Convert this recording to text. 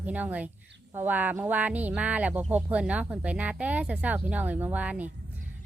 พี่น้องเอ้ยเพราะว่าเมื่อวานนี่มาแล้วบ่พบเพิ่นเนาะเพิ่นไปหน้าแต่เช้าๆพี่น้องเอ้ยเมื่อวานนี่